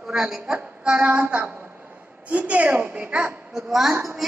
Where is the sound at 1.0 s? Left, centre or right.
Right.